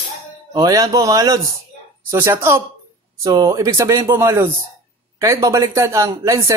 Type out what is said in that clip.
O, ayan po mga lods. So, shut off. So, ibig sabihin po mga lods, kahit babaliktad ang line